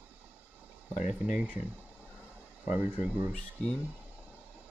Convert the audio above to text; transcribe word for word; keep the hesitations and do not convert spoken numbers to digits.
By definition, for arbitrary group scheme.